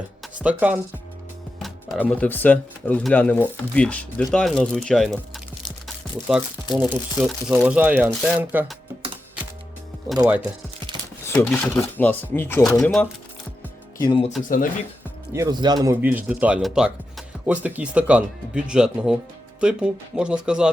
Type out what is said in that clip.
Стакан. Зараз ми це все розглянемо більш детально, звичайно. Отак воно тут все заважає, антенка. Ну, давайте. Все, більше тут у нас нічого нема. Кинемо це все на бік і розглянемо більш детально. Так, ось такий стакан бюджетного типу, можна сказати.